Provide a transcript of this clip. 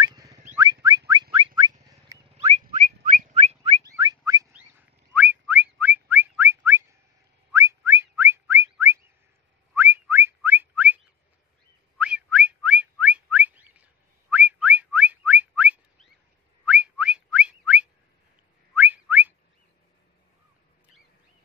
(no speech)